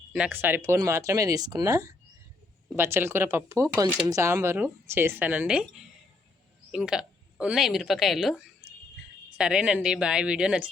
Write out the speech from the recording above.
నాకు సరిపోను మాత్రమే తీసుకున్నా. బచ్చల కూర పప్పు, కొంచెం సాంబారు చేస్తానండి. ఇంకా ఉన్నాయి మిరపకాయలు. సరేనండి, బాయ్. వీడియో నచ్చితే.